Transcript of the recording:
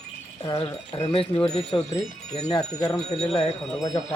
रमेश निवृत्ती चौधरी यांनी अतिक्रमण केलेलं आहे खंडोबाच्या.